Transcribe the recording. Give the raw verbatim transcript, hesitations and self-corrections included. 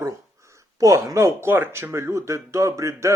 Погнав корчами, люди добрі, де.